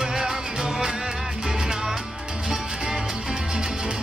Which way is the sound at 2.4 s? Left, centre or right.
Right.